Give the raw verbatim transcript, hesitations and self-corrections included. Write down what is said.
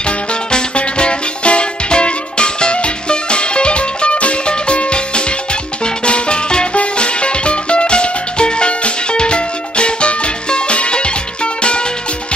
(no speech)